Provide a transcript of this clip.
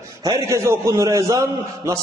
Herkese okunur ezan.